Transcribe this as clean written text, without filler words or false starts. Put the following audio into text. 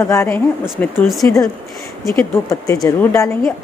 लगा रहे हैं उसमें तुलसी दल जी के 2 पत्ते जरूर डालेंगे।